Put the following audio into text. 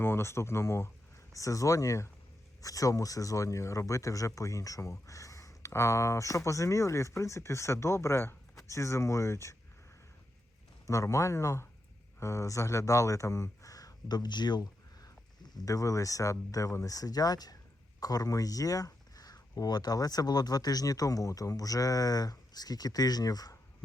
В наступному сезоні, в цьому сезоні робити вже по-іншому. А що по зимівлі, в принципі, все добре. Всі зимують нормально. Заглядали там до бджіл, дивилися, де вони сидять. Корми є. От, але це було 2 тижні тому. То вже скільки тижнів.